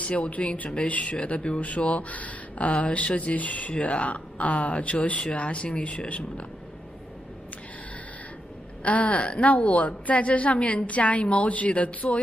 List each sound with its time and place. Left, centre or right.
0.0 s a woman's voice: left
8.8 s a woman's voice: left